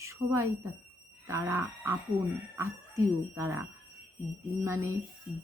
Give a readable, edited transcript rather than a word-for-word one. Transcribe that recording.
সবাই তারা আপন আত্মীয়, তারা মানে।